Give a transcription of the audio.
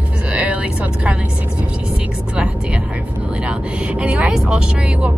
It's early, so it's currently 6:56 because I had to get home from the litter. Anyways, I'll show you what